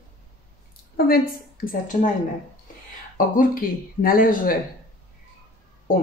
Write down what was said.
No więc zaczynajmy. Ogórki należy